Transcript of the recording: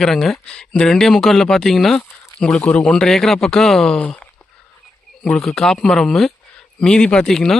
ஏக்கராங்க. இந்த 2.75 பார்த்தீங்கன்னா உங்களுக்கு ஒரு 1.5 ஏக்கரா பக்கம் உங்களுக்கு காப்பு மரம், மீதி பார்த்தீங்கன்னா.